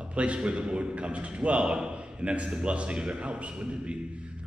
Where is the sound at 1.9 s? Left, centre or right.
Right.